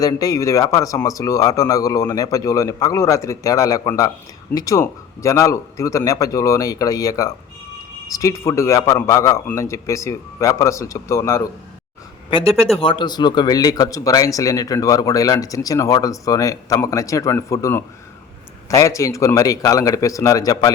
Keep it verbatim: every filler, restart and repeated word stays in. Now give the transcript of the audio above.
లేదంటే వివిధ వ్యాపార సమస్యలు ఆటో నగర్లో ఉన్న నేపథ్యంలోని పగలు రాత్రి తేడా లేకుండా నిత్యం జనాలు తిరుగుతున్న నేపథ్యంలోనే ఇక్కడ ఈ యొక్క స్ట్రీట్ ఫుడ్ వ్యాపారం బాగా ఉందని చెప్పేసి వ్యాపారస్తులు చెప్తూ ఉన్నారు. పెద్ద పెద్ద హోటల్స్లోకి వెళ్ళి ఖర్చు భరాయించలేనటువంటి వారు కూడా ఇలాంటి చిన్న చిన్న హోటల్స్తోనే తమకు నచ్చినటువంటి ఫుడ్డును తయారు చేయించుకొని మరీ కాలం గడిపేస్తున్నారని చెప్పాలి.